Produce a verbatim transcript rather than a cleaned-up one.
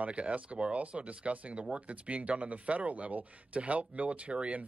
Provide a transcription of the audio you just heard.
Monica Escobar also discussing the work that's being done on the federal level to help military and